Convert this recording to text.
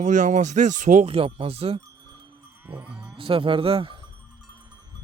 Yağması değil, soğuk yapması. Bu sefer de.